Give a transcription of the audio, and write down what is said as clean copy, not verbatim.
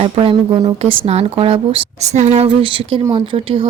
তারপর আমি গনুকে স্নান করাবো। স্নানাভিষেকের মন্ত্রটি।